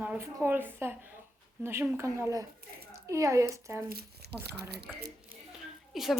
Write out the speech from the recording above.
W Polsce, w naszym kanale i ja jestem Oskarek. I sobie